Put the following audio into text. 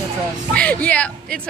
Yeah, it's